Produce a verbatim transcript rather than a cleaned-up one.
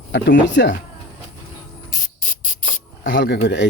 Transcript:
একটু মুইসা হালকা করে এই।